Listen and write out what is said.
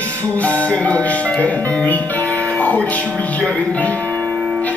Ісусе рожденний, хоч в ярмі.